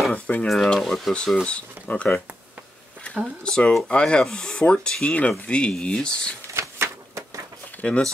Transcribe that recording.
Trying to figure out what this is. Okay. So I have 14 of these, and this